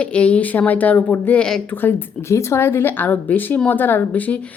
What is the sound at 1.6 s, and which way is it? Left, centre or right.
Speech, left.